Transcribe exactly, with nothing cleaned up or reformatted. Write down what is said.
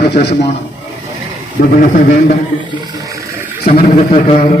ശേഷമാണ് ഡിവൈഎഫ്ഐ വീണ്ടും സമരമുഖത്തേക്ക്.